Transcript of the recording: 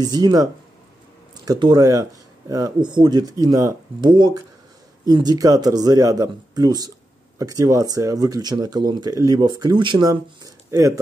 Резина, которая уходит и на бок. Индикатор заряда плюс активация, выключена колонка, либо включена. Это